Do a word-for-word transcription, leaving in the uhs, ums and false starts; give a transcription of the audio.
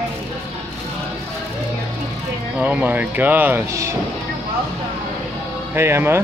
Oh my gosh. You're welcome. Hey Emma.